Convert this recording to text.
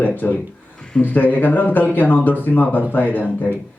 Actually. ಯಾಕಂದ್ರೆ ಒಂದು ಕಲ್ಕಿ ಅನ್ನೋ ಒಂದು ದೊಡ್ಡ ಸಿನಿಮಾ ಬರ್ತಾ ಇದೆ ಅಂತೇಳಿ.